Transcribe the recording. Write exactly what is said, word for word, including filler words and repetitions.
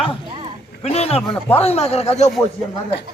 பின்ன என்ன பண்ண, குரங்கு மேய்க்கிற கதையா போச்சு என் கதை.